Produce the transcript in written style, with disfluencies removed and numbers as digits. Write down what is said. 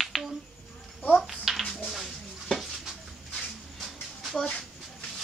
Spoon. Oops. Put.